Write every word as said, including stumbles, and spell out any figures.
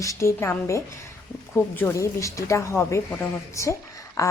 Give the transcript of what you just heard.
বৃষ্টি নামবে, খুব জোরে বৃষ্টিটা হবে মনে হচ্ছে। আর।